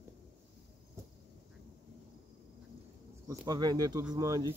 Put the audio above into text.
Se fosse pra vender todos os mandis.